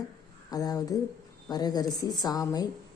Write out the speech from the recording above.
அதாவது வரகரிசி, சாமை.